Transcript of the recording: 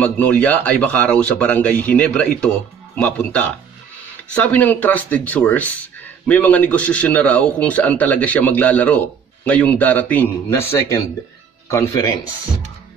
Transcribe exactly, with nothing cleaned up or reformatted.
Magnolia ay baka raw sa Barangay Ginebra ito mapunta. Sabi ng trusted source, may mga negosasyon na raw kung saan talaga siya maglalaro ngayong darating na second conference.